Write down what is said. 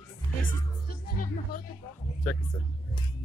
Чакай се.